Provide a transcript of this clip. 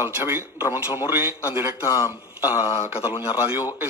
El Xavi, Ramon Salmurri, en directe a Catalunya Ràdio.